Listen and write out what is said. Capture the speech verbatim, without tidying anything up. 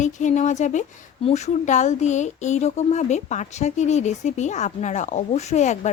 খেয়ে নেওয়া যাবে। মুসুর ডাল দিয়ে এই রকমভাবে পাট শাকের এই রেসিপি আপনারা অবশ্যই একবার।